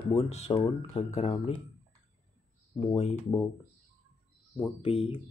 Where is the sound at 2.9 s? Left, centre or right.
Centre.